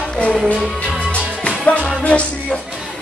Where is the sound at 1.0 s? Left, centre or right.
Left.